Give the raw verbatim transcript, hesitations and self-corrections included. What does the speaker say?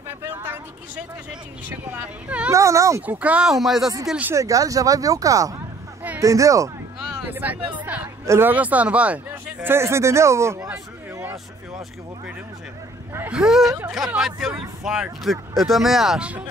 Vai perguntar de que jeito que a gente chegou lá. Não, não, com o carro, mas assim que ele chegar, ele já vai ver o carro. É. Entendeu? Ah, ele vai gostar. Ele vai gostar, não vai? Você entendeu, vô? Eu acho, eu acho, eu acho que eu vou perder um jeito. Capaz de ter um infarto. Eu também acho.